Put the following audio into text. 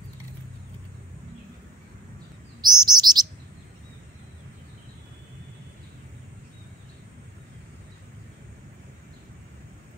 (no speech)